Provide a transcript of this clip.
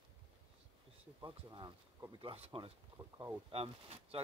There's still bugs around. Got my gloves on, it's quite cold. So.